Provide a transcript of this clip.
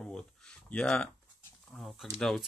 Вот. Я, когда вот